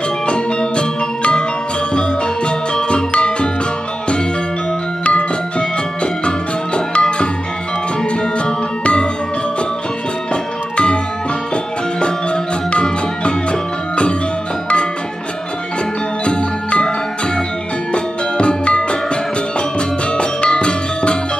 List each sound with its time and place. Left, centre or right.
0.3 s music: left
6.9 s music: left
10.3 s music: left
16.3 s jingle bell: left
17.9 s music: left
20.2 s music: left